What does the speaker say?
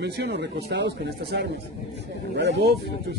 Menciono, recostados con estas armas. Right above the two.